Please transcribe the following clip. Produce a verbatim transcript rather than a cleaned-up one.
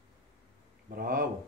Bravo.